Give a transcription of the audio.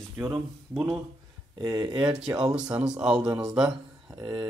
İstiyorum. Bunu eğer ki alırsanız aldığınızda.